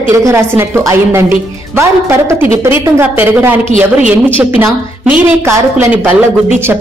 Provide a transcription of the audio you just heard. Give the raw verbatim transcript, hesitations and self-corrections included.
తిరగరాసినట్టు అయిందండి. వారి పరపతి విపరీతంగా పెరగడానికి ఎవరు ఎన్ని చెప్పినా మీరే కారకులని బల్లగుద్ది.